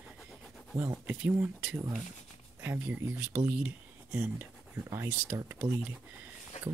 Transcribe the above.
Well, if you want to have your ears bleed and your eyes start to bleed, go.